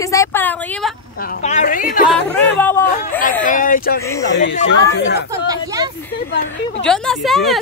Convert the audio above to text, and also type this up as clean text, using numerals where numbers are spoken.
16 para arriba. Para arriba. Para arriba, vos. ¿Qué ha dicho gringo? Yo no sé.